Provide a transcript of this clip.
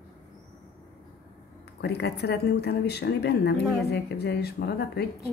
Karikát szeretné utána viselni benne? Vagy mi az elképzelés? Marad a pötty?